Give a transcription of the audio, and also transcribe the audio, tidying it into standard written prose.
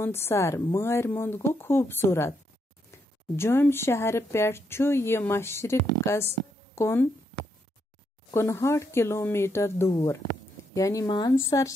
Sir, मारिमुंद गो खूबसूरत। जोम शहर पे यह मशरिकस कुन 59 किलोमीटर दूर, यानी मानसर।